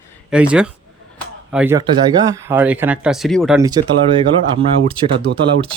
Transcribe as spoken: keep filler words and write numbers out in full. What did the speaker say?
এই যে এই যে একটা জায়গা, আর এখানে একটা সিঁড়ি, ওটার নিচের তলা রয়ে গেল। আমরা উঠছি, এটা দোতলা উঠছি।